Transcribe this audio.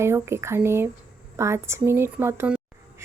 যাই হোক, এখানে 5 মিনিট মতন।